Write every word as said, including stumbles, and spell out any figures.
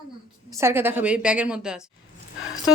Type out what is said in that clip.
স্যারকে দেখাবে, এই ব্যাগের মধ্যে আছে। তো।